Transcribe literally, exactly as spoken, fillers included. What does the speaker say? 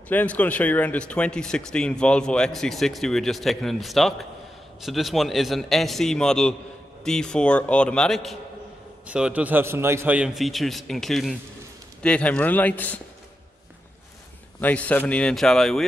Today I'm just going to show you around this twenty sixteen Volvo X C sixty we were just taking into stock. So this one is an S E model D four automatic. So it does have some nice high-end features, including daytime running lights, nice seventeen inch alloy wheel.